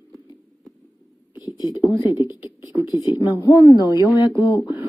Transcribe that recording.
記事、音声で聞く記事、まあ、本の要約を。